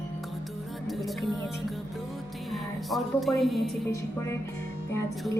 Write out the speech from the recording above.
এগুলোকে নিয়েছি। আর অল্প করে নিয়েছি, বেশি করে পেঁয়াজ দিলে।